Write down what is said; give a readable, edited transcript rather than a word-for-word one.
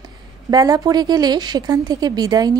বেলা পড়ে গেলে সেখান থেকে বিদায়।